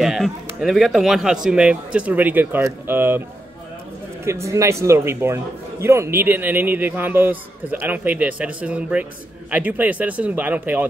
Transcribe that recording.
Yeah. And then we got the one Hatsume, just a really good card. It's a nice little reborn. You don't need it in any of the combos, because I don't play the Asceticism bricks. I do play Asceticism, but I don't play all